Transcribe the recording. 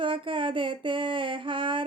कदेते हार।